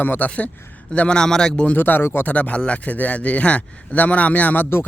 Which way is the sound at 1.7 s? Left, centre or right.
Left.